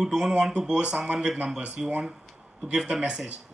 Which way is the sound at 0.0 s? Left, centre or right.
Centre.